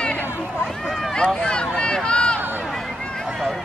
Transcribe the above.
Huh? I thought.